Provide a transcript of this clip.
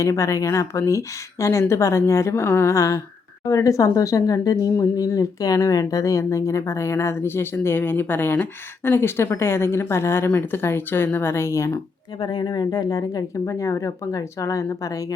പറയുകയാണ്. അപ്പോൾ നീ ഞാൻ എന്ത് പറഞ്ഞാലും അവരുടെ സന്തോഷം കണ്ട് നീ മുന്നിൽ നിൽക്കുകയാണ് വേണ്ടത് എന്നിങ്ങനെ പറയുകയാണ്. അതിനുശേഷം ദേവയാനി പറയാണ്, നിനക്കിഷ്ടപ്പെട്ട ഏതെങ്കിലും പലഹാരം എടുത്ത് കഴിച്ചോ എന്ന് പറയുകയാണ്. പറയണ വേണ്ട, എല്ലാവരും കഴിക്കുമ്പോൾ ഞാൻ അവരൊപ്പം കഴിച്ചോളാം എന്ന് പറയുകയാണ്.